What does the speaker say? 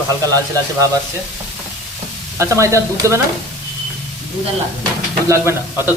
হালকা লালচে লালচে ভাব আসছে। আচ্ছা মা, এতে আর দুধ দেবে না? দুধ আর লাগবে না। দুধ লাগবে না, অর্থাৎ।